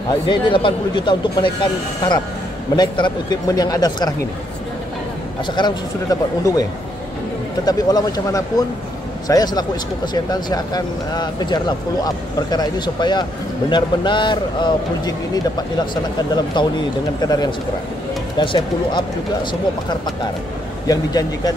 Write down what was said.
Dia ini 80 juta untuk menaikkan taraf, menaik taraf equipment yang ada sekarang ini. Sekarang sudah dapat on the way. Tetapi walau macam mana pun, saya selaku Exco Kesihatan, saya akan kejarlah follow up perkara ini supaya benar-benar projek ini dapat dilaksanakan dalam tahun ini dengan kadar yang segera. Dan saya follow up juga semua pakar-pakar yang dijanjikan.